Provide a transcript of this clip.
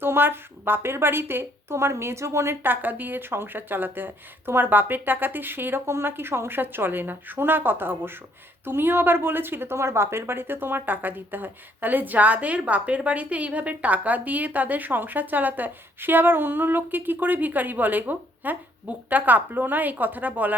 তোমার বাপের বাড়িতে তোমার মেজো বোনের টাকা দিয়ে সংসার চালাতে হয়, তোমার বাপের টাকাতে সেই রকম নাকি সংসার চলে না, শোনা কথা অবশ্য। তুমিও আবার বলেছিলে তোমার বাপের বাড়িতে তোমার টাকা দিতে হয়। তাহলে যাদের বাপের বাড়িতে এইভাবে টাকা দিয়ে তাদের সংসার চালাতে হয়, সে আবার অন্য লোককে কি করে ভিখারি বলে গো? হ্যাঁ, বুকটা কাঁপলো না এই কথাটা বলার?